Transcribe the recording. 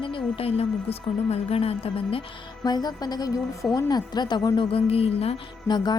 ಊಟ ಎಲ್ಲ ಮುಗಿಸ್ಕೊಂಡು ಮಲ್ಗೋಣ ಅಂತ ಬಂದೆ. ಮಲ್ಗಕ್ಕೆ ಬಂದಾಗ ಇವನು ಫೋನ್ ಹತ್ರ ತಗೊಂಡೋಗಂಗೆ ಇಲ್ಲ, ನಗಾ.